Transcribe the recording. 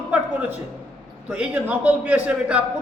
লুটপাট করেছে। তো এই যে নকল বিএসএফ, এটা।